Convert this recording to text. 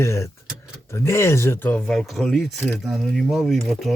To nie jest, że to w alkoholicy anonimowi, bo to.